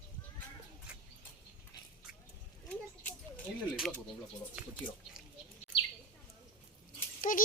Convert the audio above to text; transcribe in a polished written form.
இல்லை இல்லை, இவ்வளோ போதும், இவ்வளோ போதும், கொட்டிடும்.